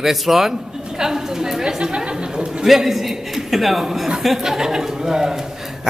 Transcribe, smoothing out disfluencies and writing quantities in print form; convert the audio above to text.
Restaurant. Come to my restaurant. Where is it now?